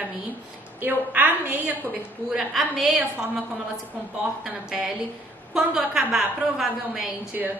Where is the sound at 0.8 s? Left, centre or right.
Right.